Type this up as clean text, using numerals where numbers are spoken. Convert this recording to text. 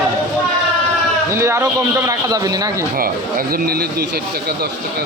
নিলে আরো কম টম রাখা যাবে না নাকি? হ্যাঁ, একজন নিলে 2-4 টাকা 10 টাকা।